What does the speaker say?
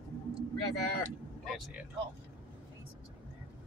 River. Can't see it. Oh, face was right there.